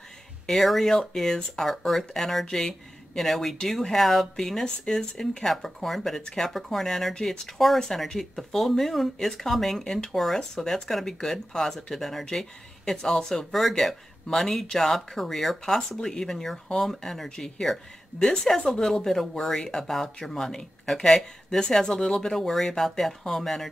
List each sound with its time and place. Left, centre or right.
0.5 s speech: centre
5.5 s speech: centre
13.5 s speech: centre